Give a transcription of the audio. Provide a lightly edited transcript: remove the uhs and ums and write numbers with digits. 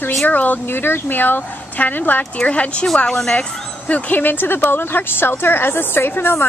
3-year-old neutered male tan and black deerhead Chihuahua mix who came into the Baldwin Park shelter as a stray from El.